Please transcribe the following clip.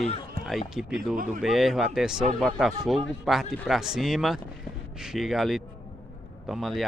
A equipe do BR, atenção, Botafogo parte para cima. Chega ali, toma ali.